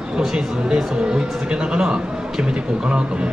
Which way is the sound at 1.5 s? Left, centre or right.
Centre.